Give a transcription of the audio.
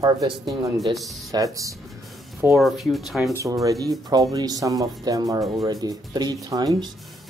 Harvesting on these sets for a few times already. Probably some of them are already 3 times.